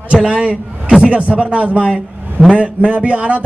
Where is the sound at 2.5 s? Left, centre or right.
Right.